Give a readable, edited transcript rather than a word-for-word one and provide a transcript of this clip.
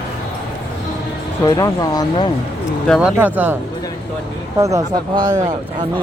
สวยทั้งสองอันเลย แต่ว่าถ้าจะ ก็จะเป็นตัวนี้ ถ้าจะสะพายอ่ะ อันนี้